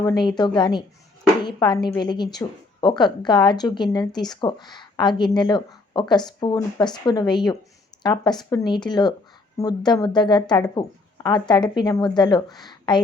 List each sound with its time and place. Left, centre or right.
0.0 s a woman's voice: centre